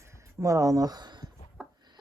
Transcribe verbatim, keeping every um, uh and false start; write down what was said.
Маранах.